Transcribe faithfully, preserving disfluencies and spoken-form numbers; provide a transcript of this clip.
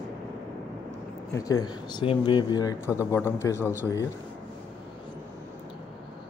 Okay, same way we write for the bottom face also here.